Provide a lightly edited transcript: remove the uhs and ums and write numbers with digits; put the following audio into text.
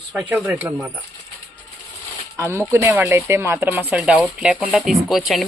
Special రేట్లు అనమాట. అమ్ముకునే వాళ్ళైతే మాత్రం అసలు డౌట్ లేకుండా తీసుకోవచ్చండి.